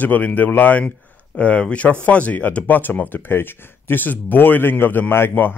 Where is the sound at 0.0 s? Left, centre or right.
Left.